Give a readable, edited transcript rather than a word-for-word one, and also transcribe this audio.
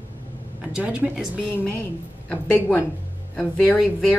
A judgment is being made. A big one. A very, very